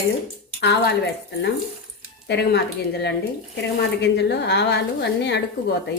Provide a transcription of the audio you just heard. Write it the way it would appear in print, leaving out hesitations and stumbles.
ఆవాలు వేస్తున్నాం. తిరగమాత గింజలు అండి. తిరగమాత గింజలు ఆవాలు అన్నీ అడుక్కుపోతాయి.